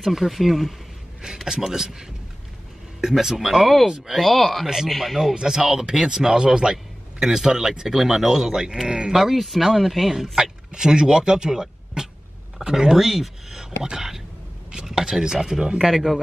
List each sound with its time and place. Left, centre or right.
0.0 s speech: centre
1.2 s speech: right; by 5.2 s centre
5.3 s a man's voice: right
9.1 s speech: centre
10.4 s speech: right
12.0 s cat: right
12.6 s speech: right
12.9 s speech: centre